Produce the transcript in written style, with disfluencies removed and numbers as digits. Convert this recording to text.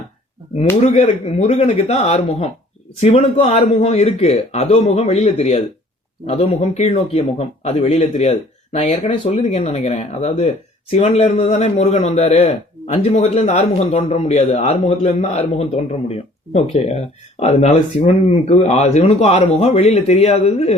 முருகனுக்கு தான் ஆறு முகம். சிவனுக்கும் ஆறு முகம் இருக்கு. அதோ முகம் வெளியில தெரியாது. அதோ முகம் கீழ் நோக்கிய முகம், அது வெளியில தெரியாது. நான் ஏற்கனவே சொல்லியிருக்கேன்னு நினைக்கிறேன். அதாவது சிவன்ல இருந்து தானே முருகன் வந்தாரு. அஞ்சு முகத்துல இருந்து ஆறு முகம் தோன்ற முடியாது, ஆறு முகத்துல இருந்து ஆறு முகம் தோன்ற முடியும். ஓகே, அதனால சிவனுக்கும் ஆறு முகம், வெளியில தெரியாதது.